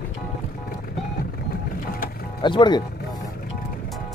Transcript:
அடிச்சு போடுங்க.